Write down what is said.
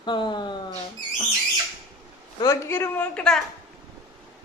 റോക്കിക്കൊരു മൂക്കടാ.